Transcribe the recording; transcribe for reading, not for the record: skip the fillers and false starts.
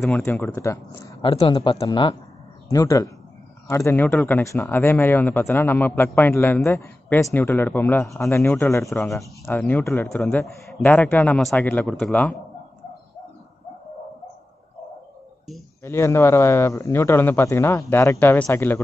இது மூணுத்தையும் கொடுத்துட்டேன். அடுத்து வந்து பார்த்தோம்னா நியூட்ரல். அடுத்து நியூட்ரல் கனெக்ஷன் அதே மாதிரியே வந்து பார்த்தோன்னா நம்ம ப்ளக் பாயிண்ட்லேருந்து பேஸ் நியூட்ரல் எடுப்போம்ல, அந்த நியூட்ரல் எடுத்துருவாங்க. அது நியூட்ரல் எடுத்துகிட்டு வந்து டேரெக்டாக நம்ம சாக்கெட்டில் கொடுத்துக்கலாம். வெளியே இருந்து வர நியூட்ரல் வந்து பார்த்திங்கன்னா டேரெக்டாகவே சாக்கெட்டில்.